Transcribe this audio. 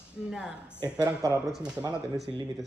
Nada más. Esperan para la próxima semana tener Sin Límites.